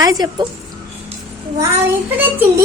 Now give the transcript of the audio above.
Hi చెప్పు. Wow, ఎప్పుడు వచ్చింది?